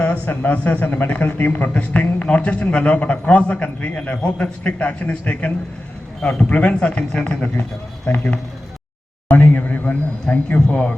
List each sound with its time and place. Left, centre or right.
0.0 s a man's voice: left
9.3 s a man's voice: left